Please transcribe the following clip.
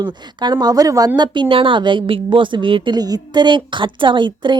കാരണം അവർ വന്ന പിന്നാണ് ആ ബിഗ് ബോസ് വീട്ടിൽ ഇത്രയും കച്ചറ, ഇത്രയും.